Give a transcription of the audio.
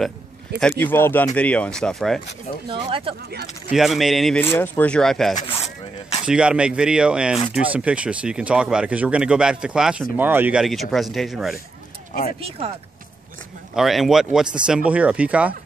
Have you've all done video and stuff, right? No, I thought. You haven't made any videos? Where's your iPad? Right here. So you got to make video and do some pictures so you can talk about it, because we're going to go back to the classroom tomorrow. You got to get your presentation ready. It's a peacock. All right, and what's the symbol here? A peacock?